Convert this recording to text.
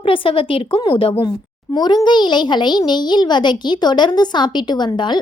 பிரசவத்திற்கும் உதவும். முருங்கை இலைகளை நெய்யில் வதக்கி தொடர்ந்து சாப்பிட்டு வந்தால்.